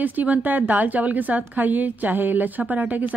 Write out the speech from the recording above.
Tasty बनता है। दाल चावल के साथ खाइए, चाहे लच्छा पराठा के साथ।